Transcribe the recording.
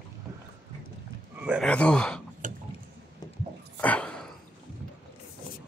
मेरा तो।